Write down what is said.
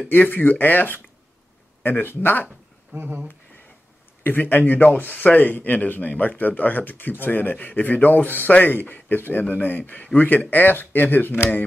If you ask and it's not, and you don't say in his name, I have to keep saying that. If you don't say it's in the name, we can ask in his name.